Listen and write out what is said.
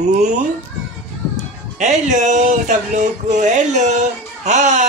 Hello सब लोग को, हेलो, हाय।